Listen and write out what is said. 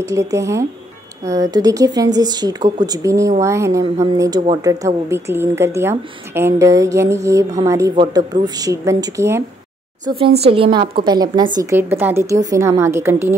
लेते हैं। तो देखिए फ्रेंड्स, इस शीट को कुछ भी नहीं हुआ है, हमने जो वाटर था वो भी क्लीन कर दिया एंड यानी ये हमारी वाटरप्रूफ शीट बन चुकी है। सो फ्रेंड्स, चलिए मैं आपको पहले अपना सीक्रेट बता देती हूँ, फिर हम आगे कंटिन्यू।